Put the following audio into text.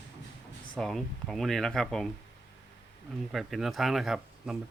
2ของวันนี้แล้วครับผม ไปเป็นแนวทางนะครับนำ